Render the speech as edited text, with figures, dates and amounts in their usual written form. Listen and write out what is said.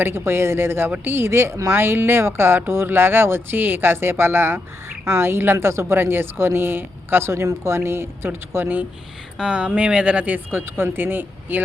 ఎక్కడికి పోయేది లేదు కాబట్టి ఇదే మా ఇల్లే ఒక టూర్ లాగా వచ్చి కాసేపు అలా ఇల్లంతా శుభ్రం చేసుకొని, కసువు జిమ్ముకొని, తుడుచుకొని, మేము ఏదైనా తీసుకొచ్చుకొని తిని. ఇలా.